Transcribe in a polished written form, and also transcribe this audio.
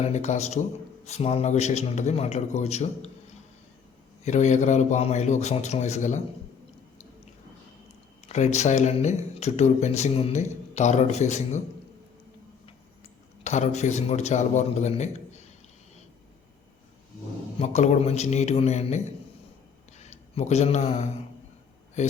అండి cost. Small negotiation ఉంటుంది, మాట్లాడుకోవచ్చు. 20 ఎకరాలు పామాయిల్, ఒక సంవత్సరం వయసు గల రెడ్ సాయిల్ అండి. చుట్టూరు ఫెన్సింగ్ ఉంది. Tar road facing. Tar road facing కూడా చాలా బాగుంటుందండి. మొక్కలు కూడా మంచి నీట్గా ఉన్నాయండి. మొక్కజొన్న.